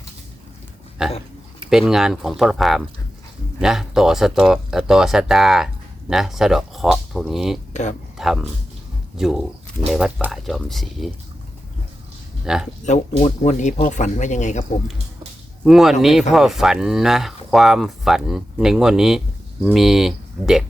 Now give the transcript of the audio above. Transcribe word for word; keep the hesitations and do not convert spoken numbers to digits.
อ่ะเป็นงานของพระพราหมณ์นะต่อสตอต่อสตานะสะเดาะเคราะห์พวกนี้ ครับ ทำอยู่ในวัดป่าจอมศรีนะ แล้วงวดงวดนี้พ่อฝันว่ายังไงครับผม งวดนี้พ่อฝันนะ ความฝันในงวดนี้มีเด็ก